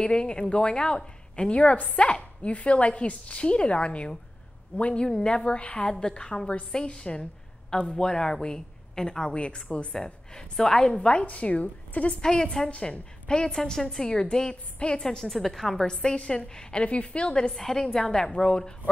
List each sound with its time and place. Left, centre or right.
0.0 s a woman's voice: left
5.0 s a woman's voice: left
9.3 s a woman's voice: left
9.9 s a woman's voice: centre
11.2 s speech: left
12.2 s a woman's voice: centre
12.6 s a woman's voice: left; by 15.9 s centre
15.9 s a woman's voice: left
17.6 s a woman's voice: centre